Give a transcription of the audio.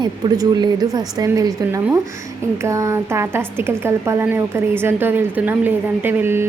ఎప్పుడు చూడలేదు, first time వెళ్తున్నాము. ఇంకా తాత అస్థికలు కలపాలనే ఒక రీజన్తో వెళ్తున్నాం, లేదంటే.